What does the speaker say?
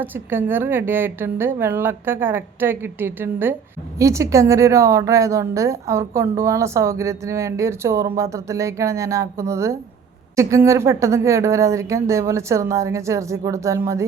Chicken കറി ready ആയിട്ടുണ്ട്. വെള്ളമൊക്കെ കറക്റ്റായി കിട്ടിയിട്ടുണ്ട്. ഈ ചിക്കൻ കറി ഒരു ഓർഡർ ആയതുകൊണ്ട് അവർക്ക് കൊണ്ടുപോകാനുള്ള സൗകര്യത്തിന് വേണ്ടി ഒരു ചോറും പാത്രത്തിലേക്കാണ് ഞാൻ ആക്കുന്നത്. ചിക്കൻ കറി പെട്ടെന്ന് കേടുവരാതിരിക്കാൻ ഇതേപോലെ ചെറുനാരങ്ങ ചേർത്തി കൊടുത്താൽ മതി.